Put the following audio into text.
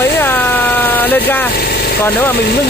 Lên ga. Còn nếu mà mình ngưng.